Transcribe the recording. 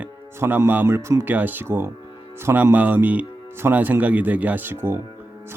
선한 마음을 품게 하시고 선한 마음이 선한 생각이 되게 하시고.